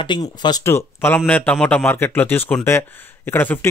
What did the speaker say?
Starting first Palamaner tomato మార్కెట్లో తీసుకుంటే ఇక్కడ 50.